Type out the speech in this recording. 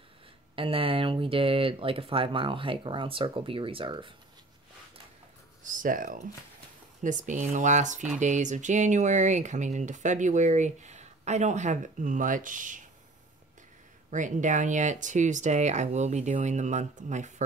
And then we did like a 5-mile hike around Circle B Reserve. So this being the last few days of January and coming into February, I don't have much written down yet. Tuesday, I will be doing my